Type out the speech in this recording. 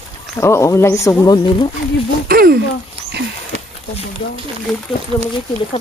Oo, lagi sugod nila. Dito sila.